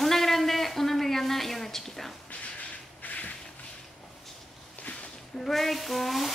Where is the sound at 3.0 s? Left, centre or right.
Left.